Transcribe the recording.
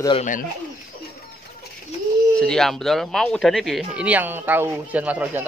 Ambrol, men. Jadi ambrol, mau udane piye? Ini yang tahu hujan Mas Rojan.